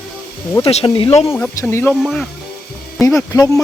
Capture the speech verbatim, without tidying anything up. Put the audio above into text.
โอ้แต่ชั้นนี้ล่มครับชั้นนี้ล่มมาก นี่แบบล่ม